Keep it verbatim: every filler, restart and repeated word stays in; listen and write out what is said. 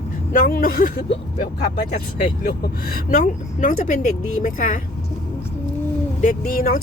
น้องน้อง เดี๋ยวขับมาจากไหนน้องน้องน้องจะเป็นเด็กดีไหมคะ เด็กดีน้อง